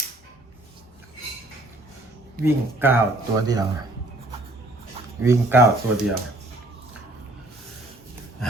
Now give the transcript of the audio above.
วิ่ง9ตัวเดียว วิ่ง9ตัวเดียว